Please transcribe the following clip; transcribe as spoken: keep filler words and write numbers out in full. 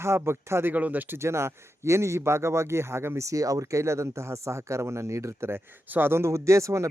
ಭಕ್ತಾದಿಗಳು ಒಂದಷ್ಟು ಜನ ಏನು ಈ ಭಾಗವಾಗಿ ಆಗಮಿಸಿ ಅವ್ರ ಕೈಲಾದಂತಹ ಸಹಕಾರವನ್ನು ನೀಡಿರ್ತಾರೆ. ಸೊ ಅದೊಂದು ಉದ್ದೇಶವನ್ನು.